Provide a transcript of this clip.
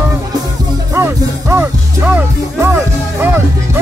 Hey, hey, hey, hey, hey.